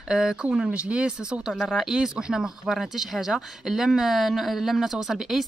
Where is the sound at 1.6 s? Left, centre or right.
Centre.